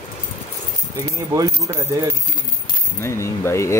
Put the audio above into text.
लेकिन ये बोल झूठ रहा, देगा किसी को नहीं। नहीं नहीं भाई।